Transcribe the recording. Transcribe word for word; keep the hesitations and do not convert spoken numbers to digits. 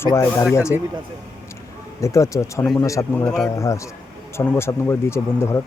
সবাই দাঁড়িয়ে আছে, দেখতে পাচ্ছ? ছ নম্বর না সাত নম্বর একটা, হ্যাঁ, ছ নম্বর সাত নম্বর দিয়েছে বন্দে ভারত।